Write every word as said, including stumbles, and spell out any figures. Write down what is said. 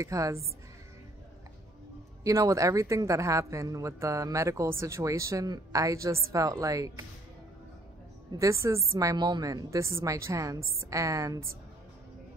Because, you know, with everything that happened with the medical situation, I just felt like this is my moment, this is my chance. And